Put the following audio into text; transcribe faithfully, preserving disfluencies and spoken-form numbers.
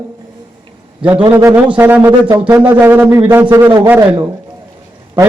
ज्या दोन हजार नऊ सालामध्ये चौथ्यांदा ज्यावेळेला मी विधानसभेला उभा राहिलो.